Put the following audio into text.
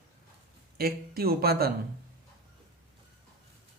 একটি উপাদান।